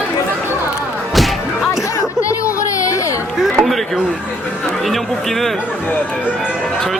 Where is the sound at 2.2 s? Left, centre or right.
Left.